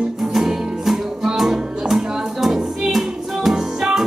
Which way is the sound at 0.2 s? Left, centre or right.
Centre.